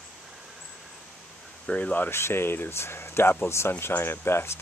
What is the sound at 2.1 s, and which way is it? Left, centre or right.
Speech, left.